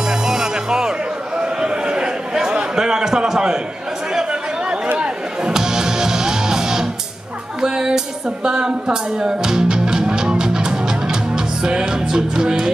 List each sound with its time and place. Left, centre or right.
0.3 s music: centre
1.4 s a sound: right
4.9 s music: right